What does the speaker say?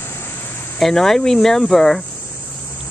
And I remember